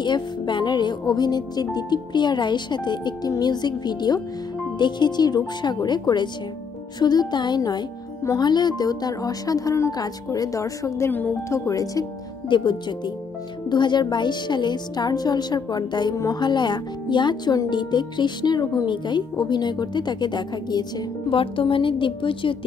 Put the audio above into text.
F ব্যানারে অভিনেত্রী দিতিপ্রিয়া রায়ের সাথে একটি মিউজিক ভিডিও দেখেছি রূপসাগরে করেছে। শুধু তাই নয়, মহালয়াতেও তার অসাধারণ কাজ করে দর্শকদের মুগ্ধ করেছে দেবজ্যোতি। 2022 সালে স্টার জলসার পর্দায় মহালয়া ইয়া চণ্ডীতে কৃষ্ণের ভূমিকায় অভিনয় করতে তাকে দেখা গিয়েছে। বর্তমানে দিব্যজ্যোতি।